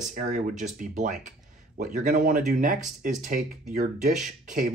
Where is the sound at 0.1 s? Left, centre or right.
Right.